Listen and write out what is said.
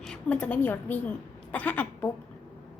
มันจะไม่มีรถวิ่ง แต่ถ้าอัดปุ๊บ